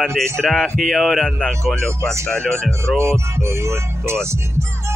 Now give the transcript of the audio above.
De traje y ahora andan con los pantalones rotos y bueno, todo así.